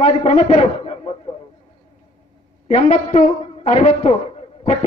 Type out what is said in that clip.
ಪ್ರಮುಖರು 80 60 ಕೊಟ್ಟಿ.